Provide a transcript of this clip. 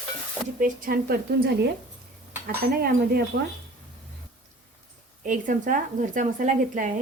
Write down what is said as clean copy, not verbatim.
Paste छान परतून झाली आहे. आता ना यामध्ये आपण 1 चमचा घरचा मसाला घेतला आहे.